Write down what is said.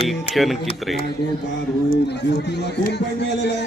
क्षण चित्रे. खेळाडू बाद होऊन ज्योतीला 2 पॉईंट मिळालेला आहे.